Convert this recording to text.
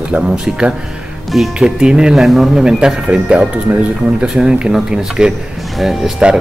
Es la música, y que tiene la enorme ventaja frente a otros medios de comunicación en que no tienes que estar.